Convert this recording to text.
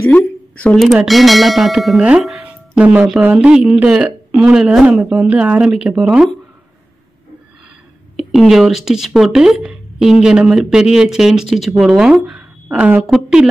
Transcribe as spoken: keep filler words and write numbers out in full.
சொல்லி காட்டுறேன், நல்லா பார்த்துக்கோங்க. நம்ம இப்போ வந்து இந்த மூலையில் தான் நம்ம இப்போ வந்து ஆரம்பிக்க போகிறோம். இங்கே ஒரு ஸ்டிச் போட்டு இங்கே நம்ம பெரிய செயின் ஸ்டிச் போடுவோம். குட்டி.